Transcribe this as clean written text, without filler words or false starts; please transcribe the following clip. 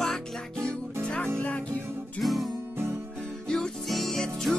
Walk like you, talk like you do. You see it's true.